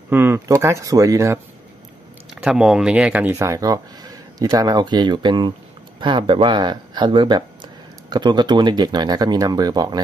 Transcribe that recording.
ตัวการ์ดก็สวยดีนะครับ ถ้ามองในแง่การดีไซน์ก็ ดีไซน์มาโอเคอยู่เป็นภาพแบบว่า artwork แบบ การ์ตูนการ์ตูนเด็กๆหน่อยนะ ก็มี number บอกนะ